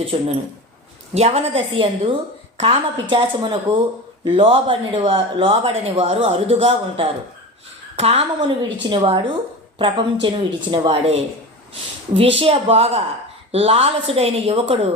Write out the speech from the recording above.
చుండును. యవన దశయందు కామ పిశాచమునకు లోబడని వారు అరుదుగా ఉంటారు. కామమును విడిచిన వాడు ప్రపంచను విడిచిన వాడే. విషయ భోగ లాలసుడైన యువకుడు.